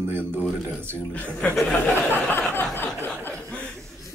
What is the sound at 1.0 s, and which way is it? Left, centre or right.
Speech, centre.